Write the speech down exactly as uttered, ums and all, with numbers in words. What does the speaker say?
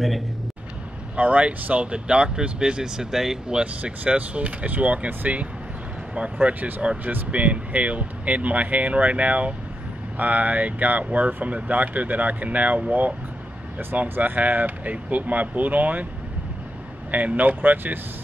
Minute. All right, so the doctor's visit today was successful. As you all can see, my crutches are just being held in my hand right now. I got word from the doctor that I can now walk as long as I have a boot, my boot on and no crutches.